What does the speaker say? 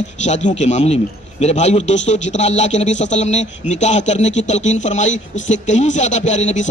शादियों के मामले में। मेरे भाई और दोस्तों, जितना अल्लाह के नबी सल्लल्लाहु अलैहि वसल्लम ने निकाह करने की तलकीन फरमाई, उससे कहीं ज़्यादा प्यारे नबी।